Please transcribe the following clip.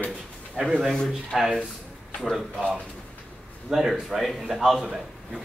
Every language has sort of letters, right, in the alphabet. You